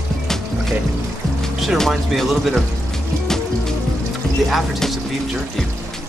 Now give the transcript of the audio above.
Okay. Actually reminds me a little bit of the aftertaste of beef jerky.